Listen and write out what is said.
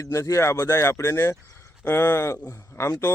જ નથી. આ બધા આપણને આમ તો.